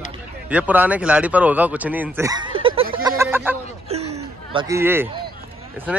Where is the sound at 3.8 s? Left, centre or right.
Right.